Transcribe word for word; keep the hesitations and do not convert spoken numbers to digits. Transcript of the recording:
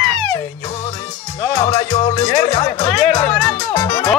Señores, ahora yo les voy a preguntar.